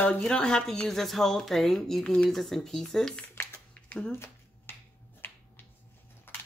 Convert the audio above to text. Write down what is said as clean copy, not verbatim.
You don't have to use this whole thing. You can use this in pieces.